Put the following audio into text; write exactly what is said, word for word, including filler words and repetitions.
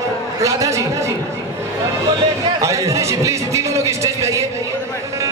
राधा जी, आइए। जी प्लीज तीनों लोग स्टेज पे आइए।